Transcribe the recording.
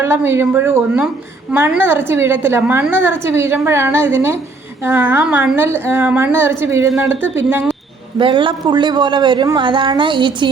വെള്ളം വീഴുമ്പോഴും ഒന്നും മണ്ണ് തെറിച്ച് വീഴത്തില്ല. മണ്ണ് തെറിച്ച് വീഴുമ്പോഴാണ് ഇതിന് ആ മണ്ണ് തെറിച്ച് വീഴുന്നിടത്ത് പിന്നെ വെള്ളപ്പുള്ളി പോലെ വരും. അതാണ് ഈ.